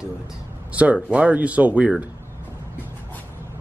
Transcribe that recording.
Do it. Sir, why are you so weird?